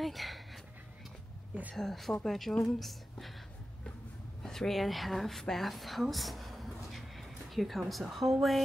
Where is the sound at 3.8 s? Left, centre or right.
Centre.